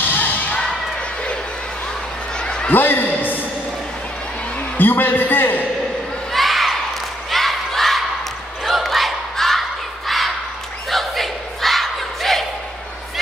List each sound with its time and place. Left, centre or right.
0.1 s basketball bounce: left
2.3 s a sound: centre
2.7 s a man's voice: left
4.7 s a man's voice: left
6.3 s a sound: centre
8.6 s battle cry: centre